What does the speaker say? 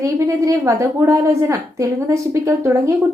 ദിലീപിനെതിരെ വധഗൂഢാലോചന, തെളിവ് നശിപ്പിക്കൽ തുടങ്ങിയ.